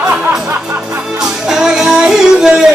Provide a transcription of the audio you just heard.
Pega e vem.